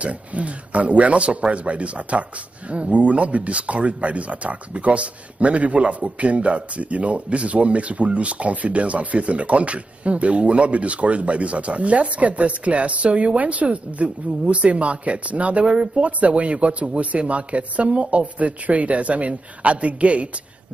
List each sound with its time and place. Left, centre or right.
0.0 s speech: right